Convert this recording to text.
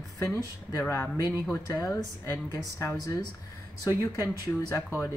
Finish. There are many hotels and guest houses, so you can choose according.